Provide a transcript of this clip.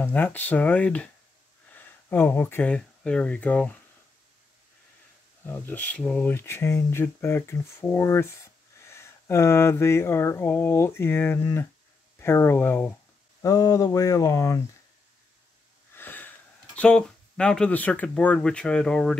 On that side, oh, okay, there we go. I'll just slowly change it back and forth. They are all in parallel all the way along. So now to the circuit board, which I had already